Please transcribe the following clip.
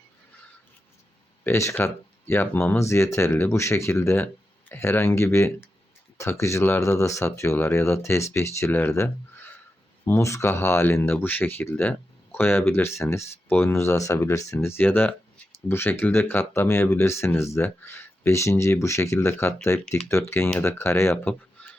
5 kat yapmamız yeterli. Bu şekilde herhangi bir takıcılarda da satıyorlar ya da tesbihçilerde muska halinde bu şekilde koyabilirsiniz. Boynunuza asabilirsiniz ya da bu şekilde katlamayabilirsiniz de. Beşinciyi bu şekilde katlayıp dikdörtgen ya da kare yapıp.